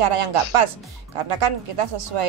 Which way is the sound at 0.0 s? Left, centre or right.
Right.